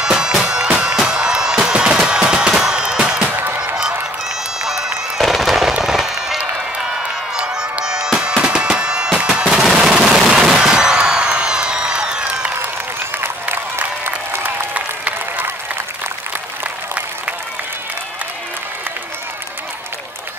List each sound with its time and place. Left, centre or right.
0.0 s music: centre
3.3 s music: right
4.6 s fireworks: centre
7.3 s music: centre
9.6 s gunshot: centre
13.2 s applause: right
14.4 s applause: right